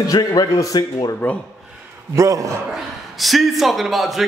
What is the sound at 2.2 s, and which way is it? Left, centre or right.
Speech, right.